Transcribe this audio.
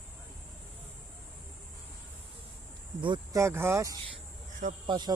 ভুট্টা ঘাস সব।